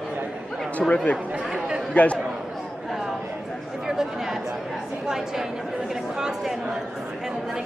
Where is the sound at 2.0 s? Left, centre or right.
Left.